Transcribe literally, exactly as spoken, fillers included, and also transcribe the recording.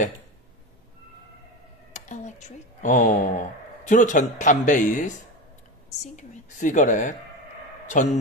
Electric. 어. Do you know 전, 담배 is? Cigarette. Cigarette. 전.